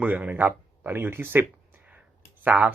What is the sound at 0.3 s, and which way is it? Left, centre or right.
Speech, right.